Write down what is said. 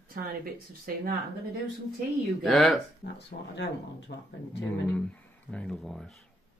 Tiny bits of steam. Right, I'm going to do some tea, you guys. Yeah. That's what I don't want to happen. Too many. Edelweiss.